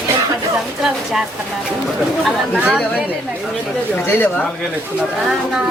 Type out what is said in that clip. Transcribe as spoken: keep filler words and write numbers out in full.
నేను పది సంవత్సరాలు చేస్తున్నాను. అలా నాలుగేళ్ళే నాకు. చేయలేవా? నాలుగేళ్ళు ఇస్తున్నారు. ఆ, నా.